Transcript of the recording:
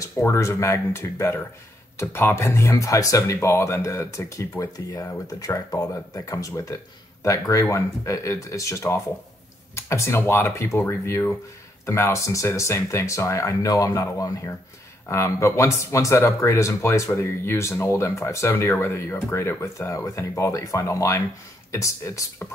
Orders of magnitude better to pop in the M570 ball than to keep with the trackball that comes with it. That gray one, it's just awful. I've seen a lot of people review the mouse and say the same thing, so I know I'm not alone here. But once that upgrade is in place, whether you use an old M570 or whether you upgrade it with any ball that you find online, it's a